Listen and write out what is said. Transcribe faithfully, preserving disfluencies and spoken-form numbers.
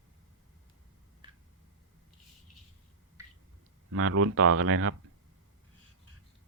มาลุ้นต่อกันเลยครับ